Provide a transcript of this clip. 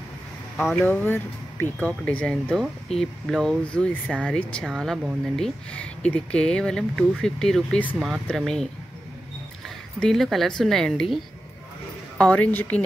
All over peacock డిజైన్తో ఈ blouse, ఈ శారీ చాలా బాగుందండి. ఇది కేవలం 250 రూపీస్ మాత్రమే. దీనిలో కలర్స్ ఉన్నాయండి. ఆరెంజ్కి.